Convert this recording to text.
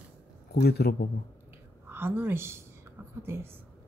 고개 들어봐봐. 안 울어, 씨. 아까부터 이랬어.